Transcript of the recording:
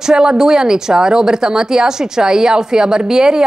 Čela Dujanića, Roberta Matijašića i Alfija Barbierija.